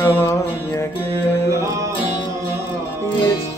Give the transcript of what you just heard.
It's.